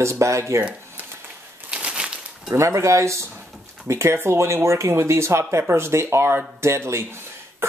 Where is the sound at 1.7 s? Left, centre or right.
Centre.